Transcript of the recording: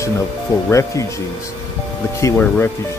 For refugees, the Keyway Refugee.